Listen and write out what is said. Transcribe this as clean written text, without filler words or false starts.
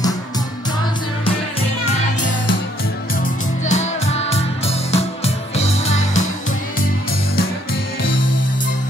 Doesn't really matter if you're wrong or right. Seems like you win.